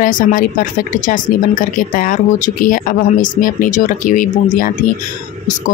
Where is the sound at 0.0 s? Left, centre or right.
Left.